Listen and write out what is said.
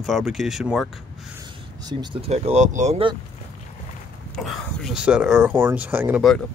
Fabrication work seems to take a lot longer. There's a set of air horns hanging about up.